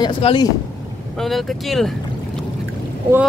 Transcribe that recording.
Banyak sekali ondel kecil. Wow.